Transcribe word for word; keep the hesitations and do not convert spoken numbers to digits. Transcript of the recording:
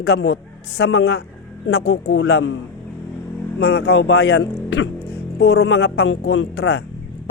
Gamot sa mga nakukulam. Mga kaubayan, puro mga pangkontra.